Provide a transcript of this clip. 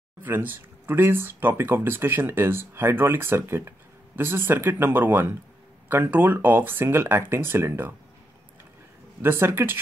Friends, today's topic of discussion is hydraulic circuit. This is circuit number 1, control of single acting cylinder. The circuit